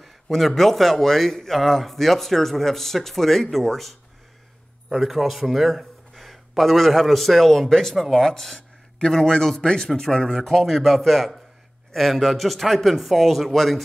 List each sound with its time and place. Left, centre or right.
0.0 s a man's voice: centre; by 9.8 s left
9.8 s a man's voice: centre